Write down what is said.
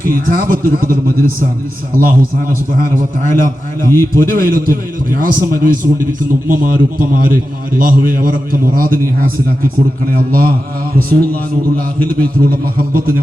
ഇജാബത്ത് കിട്ടുന്ന ഒരു മജ്ലിസാണ്. അല്ലാഹു സുബ്ഹാനഹു വ തആല ഈ പൊരുവെയിലത്തും പ്രയാസം അനുഭവിച്ചുകൊണ്ടിരിക്കുന്ന ഉമ്മമാര് ഉപ്പമാര് അല്ലാഹുവേ അവരൊക്കെ മുറാദിനെ ഹാസിലാക്കി കൊടുക്കണേ അല്ലാഹ്. റസൂലുള്ളാഹിനോടുള്ള അഹ്ലുൽ ബൈത്തിലുള്ള മഹബ്ബത്ത്.